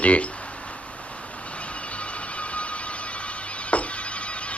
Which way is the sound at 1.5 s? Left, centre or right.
Left.